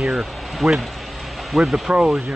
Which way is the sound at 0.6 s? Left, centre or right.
Centre.